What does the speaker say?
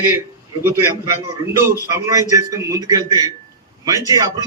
ప్రభుత్వ యంత్రాంగం రెండు సమన్వయం చేసుకుని ముందుకెళ్తే మంచి అభివృద్ధి.